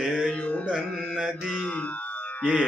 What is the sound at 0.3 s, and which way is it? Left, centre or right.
Music, left.